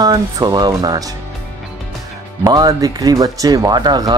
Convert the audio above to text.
સ્વભાવના છે. મા દીકરી વચ્ચે વાટાઘાટ.